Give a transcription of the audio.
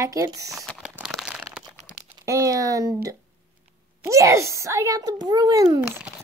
Jackets. And yes, I got the Bruins.